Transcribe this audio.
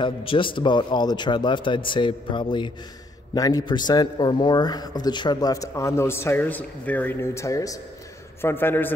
Have just about all the tread left. I'd say probably 90% or more of the tread left on those tires. Very new tires. Front fenders.